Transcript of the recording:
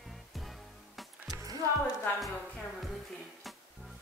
You always got me on camera looking.